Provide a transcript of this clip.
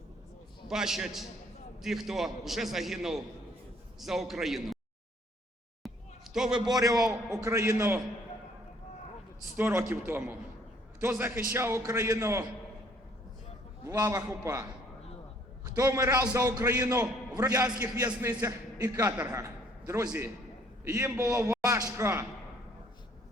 Бачать ті, хто вже загинув за Україну, хто виборював Україну 100 років тому, хто захищав Україну в лавах УПА, хто вмирав за Україну в радянських в'язницях і каторгах. Друзі, їм було важко.